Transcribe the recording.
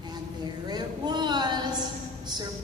And there it was.